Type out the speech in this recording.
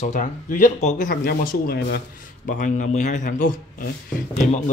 6 tháng. Duy nhất có cái thằng Yamasu này là bảo hành là 12 tháng thôi. Đấy. Thì mọi người.